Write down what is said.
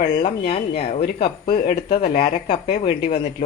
വെള്ളം ഞാൻ ഒരു കപ്പ് എടുത്തതല്ലേ, അര കപ്പേ വേണ്ടി വന്നിട്ടുള്ളൂ.